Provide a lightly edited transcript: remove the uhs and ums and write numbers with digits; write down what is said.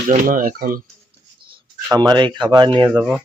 জন্য এখন খামারে খাবার নিয়ে যাব।